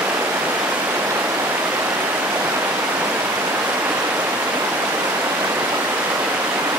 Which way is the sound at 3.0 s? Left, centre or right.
Right.